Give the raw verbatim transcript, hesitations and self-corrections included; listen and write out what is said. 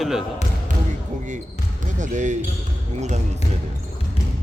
실내에서? 거기 거기 회사 내 농구장이 있어야 돼요.